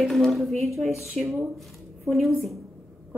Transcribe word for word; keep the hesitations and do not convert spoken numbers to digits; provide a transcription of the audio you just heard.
No outro vídeo é estilo funilzinho.